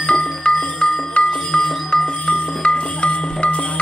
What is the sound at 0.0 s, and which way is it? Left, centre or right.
Music, left.